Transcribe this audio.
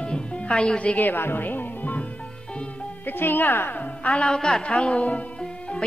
ခံယူစေခဲ့ပါတော့တယ်။တစ်ချိန်ကအာလဝကထံကို